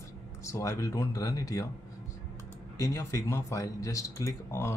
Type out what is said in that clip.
So I will don't run it here. In your Figma file, just click on.